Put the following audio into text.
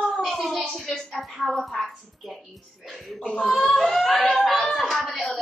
This is literally just a power pack to get you through. So have a little